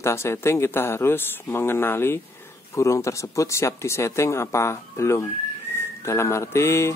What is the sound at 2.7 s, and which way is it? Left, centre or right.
Speech, left.